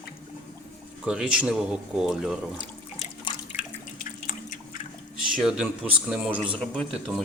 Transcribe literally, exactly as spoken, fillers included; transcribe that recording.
Коричневого кольору. Ще один пуск не можу зробити, тому